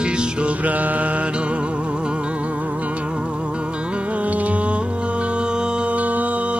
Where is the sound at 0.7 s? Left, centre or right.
Right.